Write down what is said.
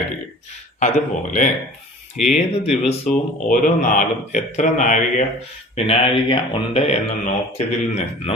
അതുപോലെ ഏത് ദിവസവും ഓരോ നാളും എത്ര നാഴിക വിനാഴിക ഉണ്ട് എന്ന് നോക്കിയതിൽ നിന്നും.